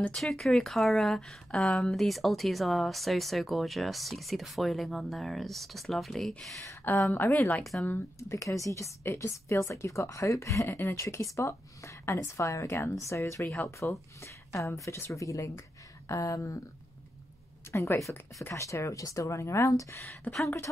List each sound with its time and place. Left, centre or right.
0.1 s speech: centre
7.0 s a woman's voice: left
7.3 s speech: left
8.2 s speech: left
9.0 s a woman's voice: left
9.3 s a woman's voice: left
17.6 s a woman's voice: left